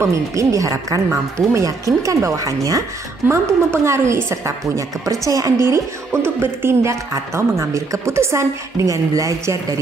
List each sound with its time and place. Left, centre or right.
0.0 s speech: right
3.3 s speech: right